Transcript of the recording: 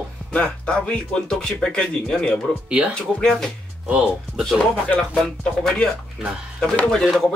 Nah, tapi untuk si packagingnya nih ya bro, Iya. cukup niat nih. Oh, betul. Semua pakai lakban Tokopedia. Nah, tapi itu nggak jadi Tokopedia.